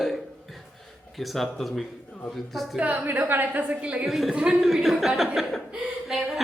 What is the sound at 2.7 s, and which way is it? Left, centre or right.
A woman's voice, right.